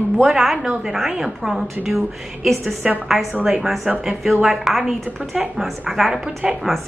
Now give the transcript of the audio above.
What I know that I am prone to do is to self-isolate myself and feel like I need to protect myself. I got to protect myself.